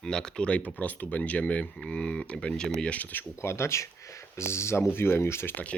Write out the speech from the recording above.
Na której po prostu będziemy jeszcze coś układać. Zamówiłem już coś takiego.